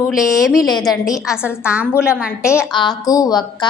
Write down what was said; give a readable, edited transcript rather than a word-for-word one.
Rule ఏమీ లేదండి. అసలు తాంబూలం అంటే ఆకు, వక్క.